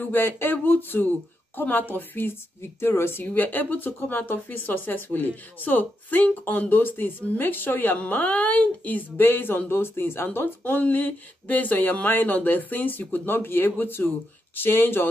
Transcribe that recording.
You were able to come out of it victoriously. You were able to come out of it successfully. So think on those things. Make sure your mind is based on those things and not only based on your mind on the things you could not be able to change or